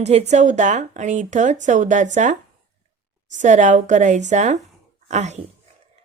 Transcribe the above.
म्हणजे 14 आणि इथं 14चा सराव करायचा आहे.